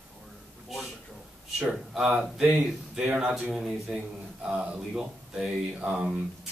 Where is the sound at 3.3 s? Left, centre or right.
Centre.